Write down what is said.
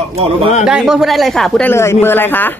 ได้พูดได้เลยค่ะพูดได้เลยเบอร์อะไรคะ